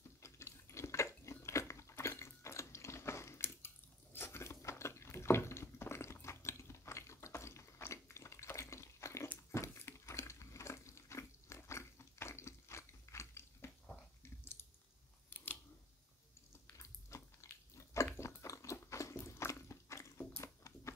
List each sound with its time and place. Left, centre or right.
0.2 s a sound: left
14.4 s chewing: left
15.2 s scissors: left
16.7 s chewing: left
19.1 s a sound: left
20.2 s biting: left